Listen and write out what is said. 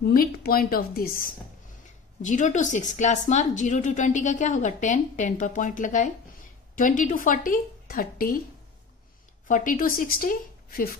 Mid point of this 0 to 6 class mark, 0 to 20 का क्या होगा 10, 10 पर पॉइंट लगाए, 20 to 40 30, 40 to 60 50।